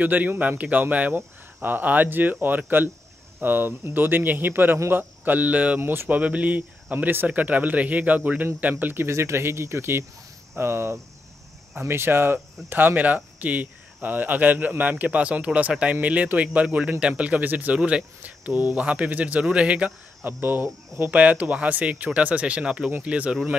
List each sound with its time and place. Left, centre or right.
0.0 s speech: right
5.8 s speech: right
9.1 s speech: right; by 19.9 s centre
20.2 s speech: right
21.0 s speech: right